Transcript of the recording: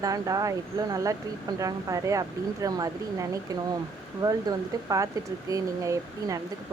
தான்டா இவ்வளோ நல்லா ட்ரீட் பண்ணுறாங்க பாரு அப்படின்ற மாதிரி நினைக்கணும். வேர்ல்டு வந்துட்டு பார்த்துட்ருக்கு நீங்கள் எப்படி நடந்துக்க.